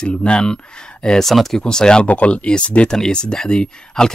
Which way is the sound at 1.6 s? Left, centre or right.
Centre.